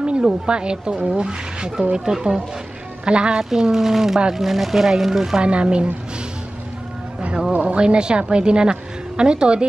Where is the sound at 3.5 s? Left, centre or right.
Centre.